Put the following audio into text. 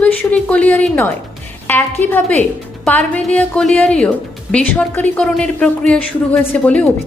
Dubeshwari colliery নয়, একইভাবে পারবেলিয়া কলিয়ারিও বেসরকারীকরণের প্রক্রিয়া শুরু হয়েছে বলে অভিযোগ।